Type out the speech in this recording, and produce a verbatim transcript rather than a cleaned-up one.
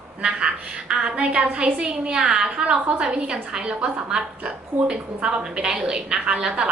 นะคะในการใช้จริงเนี่ย ถ้าเราเข้าใจวิธีการใช้เราก็สามารถพูดเป็นโครงสร้างแบบนั้นไปได้เลยนะคะ แล้วแต่ละ